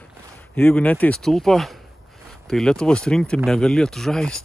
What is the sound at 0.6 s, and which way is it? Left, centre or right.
Speech, centre.